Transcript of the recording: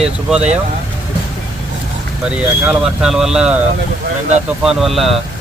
శుభోదయం. మరి అకాల వర్షాల వల్ల, మెందా తుఫాన్ వల్ల